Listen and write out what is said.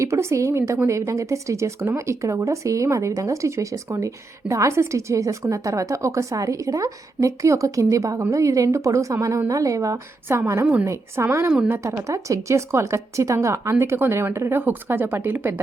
ఇప్పుడు సేమ్ ఇంతకుముందు ఏ విధంగా అయితే స్టిచ్ చేసుకున్నామో ఇక్కడ కూడా సేమ్ అదే విధంగా స్టిచ్ వేసేసుకోండి. డాట్స్ స్టిచ్ చేసేసుకున్న తర్వాత ఒకసారి ఇక్కడ నెక్ యొక్క కింది భాగంలో ఈ రెండు పొడవు సమానం ఉన్నా లేవా? సమానం ఉన్నాయి. సమానం ఉన్న తర్వాత చెక్ చేసుకోవాలి ఖచ్చితంగా. అందుకే కొందరు ఏమంటారు, హుక్స్ కాజా పట్టీలు పెద్ద.